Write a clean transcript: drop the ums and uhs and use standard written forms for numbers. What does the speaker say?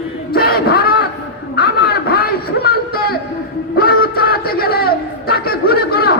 যে ভারত আমার ভাই সীমান্তে গরু চড়াতে গেলে তাকে গুলি করা।